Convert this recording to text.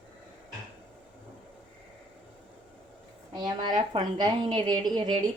અહીંયા મારા ફણગાઈને રેડી.